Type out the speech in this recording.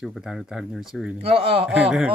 Petani-petani nyusu ini. Oh.